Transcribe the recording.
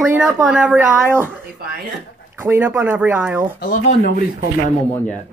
Clean up on every aisle. Completely fine. Clean up on every aisle. I love how nobody's called 911 yet.